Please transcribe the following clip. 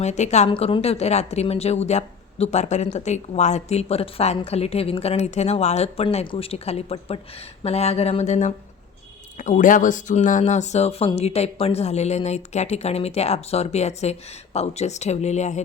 ते काम करून ठेवते रात्री, म्हणजे उद्या दुपारपर्यंत ते वाळतील. परत फॅन खाली ठेवीन, कारण इथे ना वाळत पण नाहीत गोष्टी खाली पटपट. मला या घरामध्ये ना एवढ्या वस्तूंना ना असं फंगी टाईप पण झालेलं आहे ना, इतक्या ठिकाणी मी त्या ॲब्झॉर्बियाचे पाउचेस ठेवलेले आहेत.